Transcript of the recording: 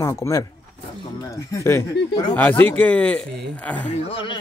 A comer. A comer. Sí. Así que... Sí.